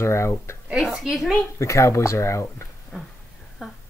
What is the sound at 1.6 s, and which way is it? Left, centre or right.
Speech, left.